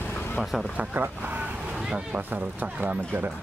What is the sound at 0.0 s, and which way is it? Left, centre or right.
Vehicle, left.